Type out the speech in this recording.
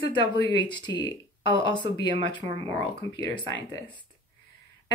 To WHT, I'll also be a much more moral computer scientist.